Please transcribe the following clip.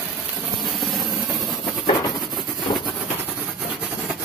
(no speech)